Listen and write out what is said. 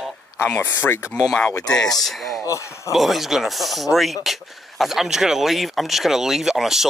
I'm gonna freak mum out with this. Mummy's gonna freak. I'm just gonna leave it on a.